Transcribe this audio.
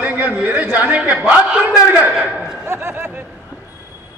मेरे जाने के बाद तुम डर गए।